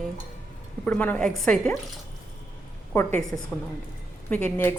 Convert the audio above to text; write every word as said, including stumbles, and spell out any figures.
ఇప్పుడు మనం ఎగ్స్ అయితే కొట్టేసేసుకుందామండి. మీకు ఎన్ని ఎగ్స్.